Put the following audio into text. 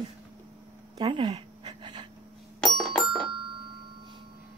Chán rồi.